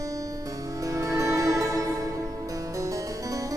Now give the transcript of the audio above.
(no speech)